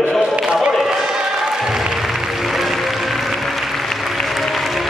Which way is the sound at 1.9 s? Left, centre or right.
Centre.